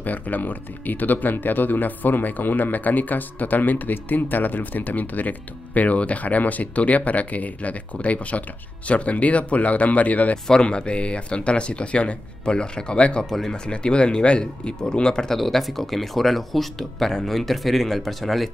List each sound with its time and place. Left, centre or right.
0.0 s speech: left
5.8 s speech: left
10.6 s speech: left
15.3 s speech: centre